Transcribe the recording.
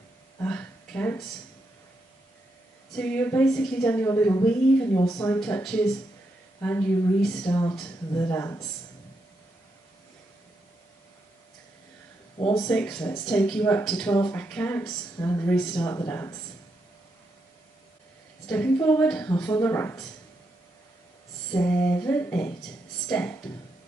Counts. So you've basically done your little weave and your side touches, and you restart the dance. Wall 6, let's take you up to 12 counts and restart the dance. Stepping forward, off on the right. 7, 8, step.